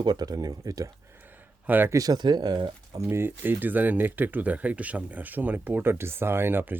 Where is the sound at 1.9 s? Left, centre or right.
Right.